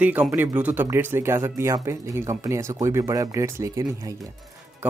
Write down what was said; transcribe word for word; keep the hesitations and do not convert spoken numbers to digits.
Company Bluetooth updates लेके आ सकती है यहाँ पे, लेकिन कंपनी ऐसे कोई भी बड़े अपडेट्स लेके नहीं आई है।